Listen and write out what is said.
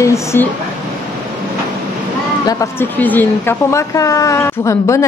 Et ici, la partie cuisine. Kapomaka. Pour un bon